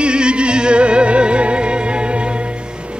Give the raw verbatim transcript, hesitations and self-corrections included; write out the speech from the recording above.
이기에